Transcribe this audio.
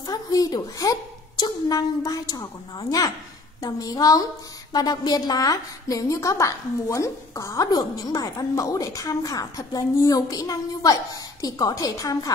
Phát huy được hết chức năng vai trò của nó nha. Đồng ý không? Và đặc biệt là nếu như các bạn muốn có được những bài văn mẫu để tham khảo thật là nhiều kỹ năng như vậy thì có thể tham khảo.